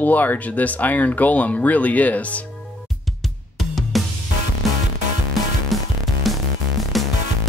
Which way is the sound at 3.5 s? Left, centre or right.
Centre.